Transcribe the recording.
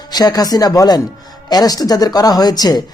শেখ হাসিনা বলেন, অ্যারেস্ট যাদের করা হয়েছে।